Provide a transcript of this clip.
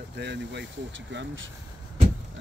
They only weigh 40 grams.